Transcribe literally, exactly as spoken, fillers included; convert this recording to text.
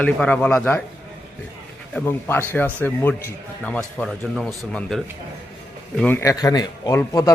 আলিপাড়া বলা যায়। এবং পাশে আছে মসজিদ নামাজ পড়ার জন্য মুসলমানদের। এবং এখানে অল্প দামে।